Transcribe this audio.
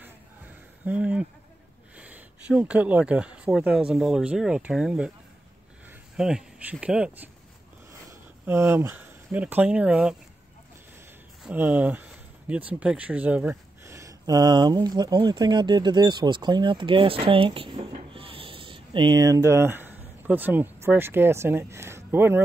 I mean, she don't cut like a $4,000 zero turn, but hey, she cuts. I'm gonna clean her up, get some pictures of her. The only thing I did to this was clean out the gas tank and put some fresh gas in it. There wasn't really